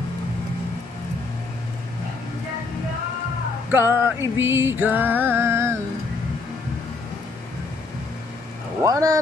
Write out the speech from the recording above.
Kaibigan, wanna.